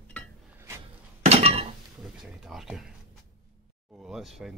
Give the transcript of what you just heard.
Before it gets any darker. Oh, let's find